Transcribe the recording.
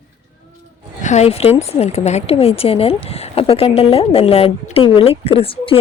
Hi friends, welcome back to my channel. അപ്പോൾ കണ്ടല്ലോ, നല്ല അടിപൊളി ക്രിസ്പി.